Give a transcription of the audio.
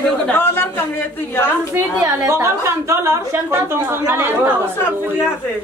Dollarkan heetunya. Sii caleenta. 100-kan dollar. Shantaas caleenta.